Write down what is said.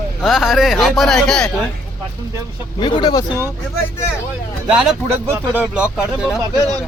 हा, अरे हा पण आहे काय? मी कुठे बसू? झालं, पुढेच बघ, थोडं ब्लॉक काढतो ना.